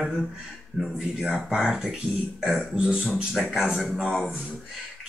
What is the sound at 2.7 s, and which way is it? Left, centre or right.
Speech, centre.